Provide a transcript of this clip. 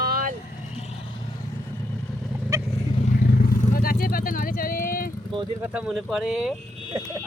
গাছের পাতা নড়ে চড়ে। বৌদির কথা মনে পড়ে।